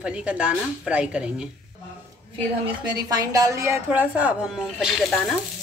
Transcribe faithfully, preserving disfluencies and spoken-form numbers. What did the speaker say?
मूंगफली का दाना फ्राई करेंगे। फिर हम इसमें रिफाइंड डाल दिया है थोड़ा सा। अब हम मूंगफली का दाना।